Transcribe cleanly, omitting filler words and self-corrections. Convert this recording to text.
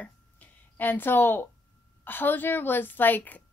And so Hozier was like